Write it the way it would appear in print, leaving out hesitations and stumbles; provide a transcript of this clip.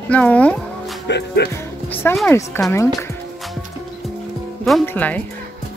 No, summer is coming. Don't lie.